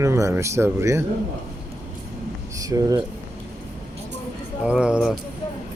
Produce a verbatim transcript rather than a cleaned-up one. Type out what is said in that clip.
Vermişler buraya. Şöyle ara ara.